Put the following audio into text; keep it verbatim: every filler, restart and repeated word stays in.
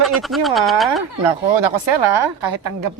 Bait niyo ah. Nako, nako sir ah. Kahit tanggap.